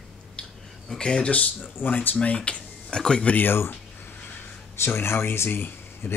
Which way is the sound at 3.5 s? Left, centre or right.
Left.